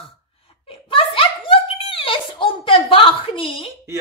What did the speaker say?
Was ek ook nie lus om te wag nie.